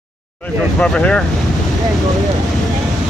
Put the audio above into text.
You want to come over here? Yeah, go over there.